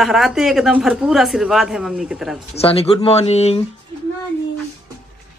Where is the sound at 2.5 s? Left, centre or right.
Left.